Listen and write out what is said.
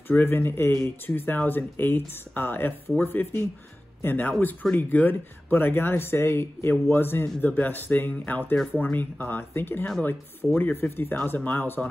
Driven a 2008 F450, and that was pretty good, but I gotta say it wasn't the best thing out there for me. I think it had like 40 or 50,000 miles on